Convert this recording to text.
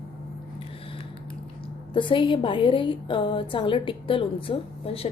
तसंही हे बाहेरही चांगलं टिकतं लोणचं, पण.